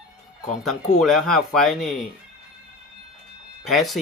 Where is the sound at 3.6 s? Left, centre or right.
Centre.